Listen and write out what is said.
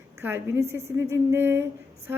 Kalbinin sesini dinle.